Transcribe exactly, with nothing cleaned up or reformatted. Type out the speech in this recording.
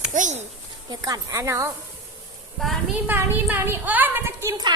เฮ้ย เดี๋ยวก่อนนะน้อง บานี่บานี่บานี่โอ๊ยมันจะกินขา